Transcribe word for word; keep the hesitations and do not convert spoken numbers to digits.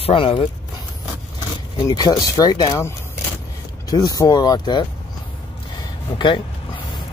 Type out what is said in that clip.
Front of it, and you cut straight down to the floor like that. Okay.